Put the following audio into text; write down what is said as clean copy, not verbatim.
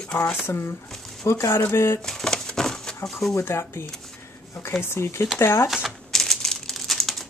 Awesome book out of it. How cool would that be? Okay, so you get that.